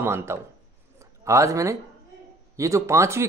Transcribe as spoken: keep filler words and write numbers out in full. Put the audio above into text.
मानता हूँ। आज मैंने ये जो पांचवी।